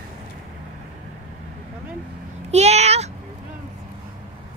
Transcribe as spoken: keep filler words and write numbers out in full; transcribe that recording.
You coming? Yeah. Here it comes.